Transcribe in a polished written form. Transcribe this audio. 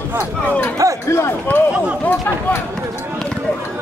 Hey!